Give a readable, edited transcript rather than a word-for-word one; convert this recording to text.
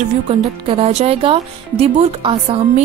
Interview conduct कराया जाएगा डिब्रूगढ़ आसाम में।